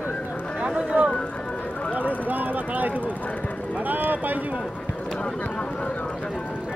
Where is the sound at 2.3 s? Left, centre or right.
Right.